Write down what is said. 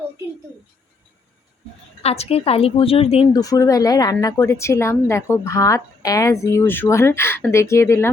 আজকে কালী পুজোর দিন দুপুরবেলায় রান্না করেছিলাম, দেখো ভাত অ্যাজ ইউজুয়াল দেখিয়ে দিলাম।